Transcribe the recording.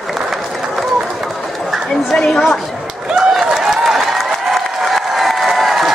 And Zenny Hot.